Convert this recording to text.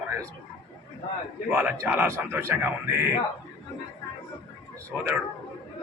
ఇవాళ చాలా సంతోషంగా ఉంది. సోదరుడు.